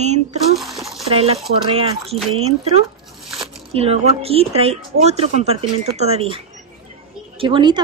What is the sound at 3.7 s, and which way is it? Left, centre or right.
A woman's voice, right.